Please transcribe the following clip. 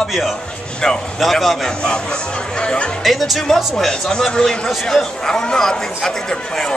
Fabio. No, not Fabio. Not Fabio. No. And the two muscleheads. I'm not really impressed with them. I don't know. I think they're playing.